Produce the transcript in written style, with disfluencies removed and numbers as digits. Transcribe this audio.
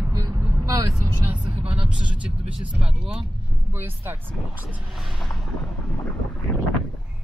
Małe są szanse chyba na przeżycie, gdyby się spadło, bo jest tak, zobaczcie.